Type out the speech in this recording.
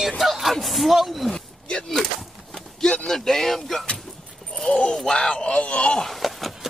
I'm floating. Get in the damn gun. Oh, wow. Oh, oh.